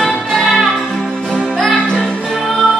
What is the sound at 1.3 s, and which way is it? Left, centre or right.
Music, centre.